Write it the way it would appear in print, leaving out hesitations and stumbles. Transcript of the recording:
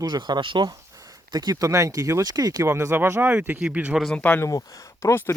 Дуже хорошо. Такі тоненькі гілочки, які вам не заважають, які в більш горизонтальному просторі.